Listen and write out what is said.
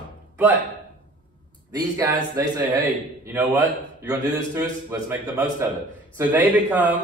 But these guys, they say, hey, you know what? You're going to do this to us? Let's make the most of it. So they become